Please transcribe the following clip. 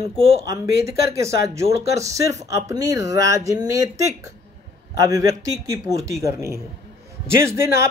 को अंबेडकर के साथ जोड़कर सिर्फ अपनी राजनीतिक अभिव्यक्ति की पूर्ति करनी है। जिस दिन आप